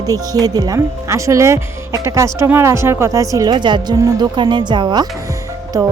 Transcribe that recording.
দেখিয়ে দিলাম। আসলে একটা কাস্টমার আসার কথা ছিল, যার জন্য দোকানে যাওয়া। তো।